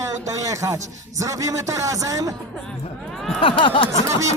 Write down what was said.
Dojechać. Zrobimy to razem? Zrobimy.